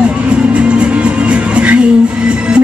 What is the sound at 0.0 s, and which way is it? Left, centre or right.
Music, right.